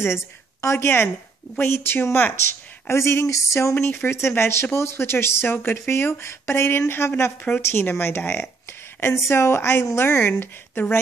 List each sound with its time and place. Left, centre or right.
0.0 s a woman's voice: left
2.9 s speech: left